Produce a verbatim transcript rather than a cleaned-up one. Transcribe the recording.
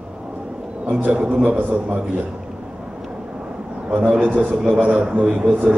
आमच्या कुटुंबा पासत मागया. बाणावलेचो सगलो वारात नवी इगर्ज.